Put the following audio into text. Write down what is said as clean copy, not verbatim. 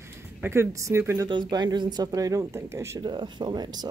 I could snoop into those binders and stuff, but I don't think I should film it, so.